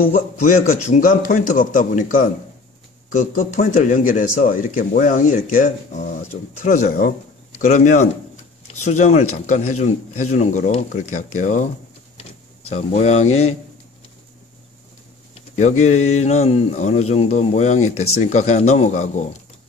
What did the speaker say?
구의 그 중간 포인트가 없다 보니까 그 끝 포인트를 연결해서 이렇게 모양이 이렇게 좀 틀어져요. 그러면 수정을 잠깐 해주는 거로 그렇게 할게요. 자, 모양이 여기는 어느 정도 모양이 됐으니까 그냥 넘어가고.